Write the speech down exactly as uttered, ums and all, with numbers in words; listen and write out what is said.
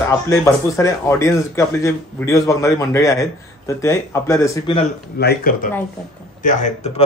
आपले भरपूर सारे ऑडियन्स किंवा आपले जे व्हिडिओज बघणारी मंडळी आहेत, तर ते आपल्या रेसिपीला लाईक करतात. लाईक करतात. ते आहेत तर.